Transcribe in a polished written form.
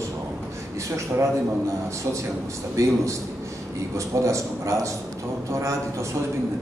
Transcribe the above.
I sve što radimo na socijalnoj stabilnosti i gospodarskom rastu, to radi, to su ozbiljne.